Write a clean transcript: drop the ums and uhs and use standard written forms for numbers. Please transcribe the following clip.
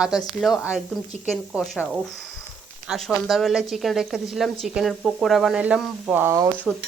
ভাত আসলো আর একদম চিকেন কষা, উফ। আর সন্ধ্যাবেলায় চিকেন রেখে দিয়েছিলাম, চিকেনের পকোড়া বানাইলাম, বাও। সত্যি।